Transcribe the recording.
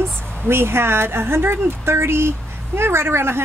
We had 130, right around